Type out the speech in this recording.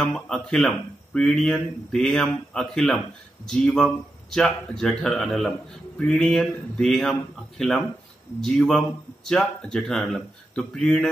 अखिलम, प्रीणयन देहम अखिलम जीवम च जठर अनलम, प्रीणयन देहम अखिलम जीवम च जठर अनलम। तो